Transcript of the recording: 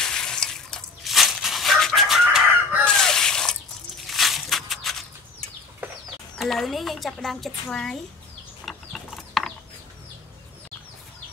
ឥឡូវនេះយើងចាប់ផ្ដើមចិតស្វាយ។